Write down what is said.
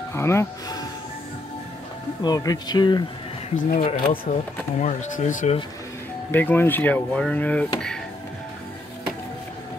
Anna. Little picture. Here's another Elsa Walmart exclusive. Big ones, you got Waternook.